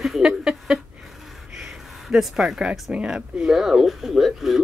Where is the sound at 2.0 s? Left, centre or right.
Centre.